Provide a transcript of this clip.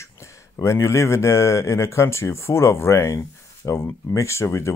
When you live in a country full of rain, a mixture with the